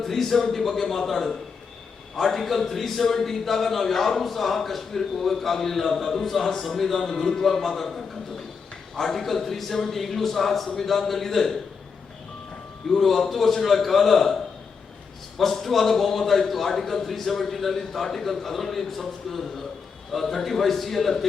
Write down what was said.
370 ಬಗ್ಗೆ ಮಾತಾಡಿದ್ರು. ಆರ್ಟಿಕಲ್ 370 ಇದ್ದಾಗ ನಾವು ಯಾರೂ ಸಹ ಕಾಶ್ಮೀರಕ್ಕೆ ಹೋಗೋಕ್ಕಾಗಲಿಲ್ಲ ಅಂತ, ಅದು ಸಹ ಸಂವಿಧಾನದ ವಿರುದ್ಧವಾಗಿ ಮಾತಾಡ್ತಕ್ಕಂಥದ್ದು. ಆರ್ಟಿಕಲ್ 370 ಈಗಲೂ ಸಹ ಸಂವಿಧಾನದಲ್ಲಿದೆ. ಇವರು 10 ವರ್ಷಗಳ ಕಾಲ ಸ್ಪಷ್ಟವಾದ ಬಹುಮತ ಇತ್ತು ಆರ್ಟಿಕಲ್ 370ನಲ್ಲಿ. ಆರ್ಟಿಕಲ್ ಅದರಲ್ಲಿ 35C ಎಲ್ಲ.